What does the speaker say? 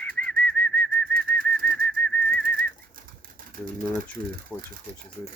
Він мене чує, хоче зайти.